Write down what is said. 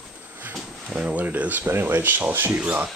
I don't know what it is, but anyway, it's all sheetrock.